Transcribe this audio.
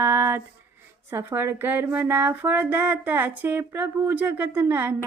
સફળ કર્મના ફળદાતા છે પ્રભુ જગતના.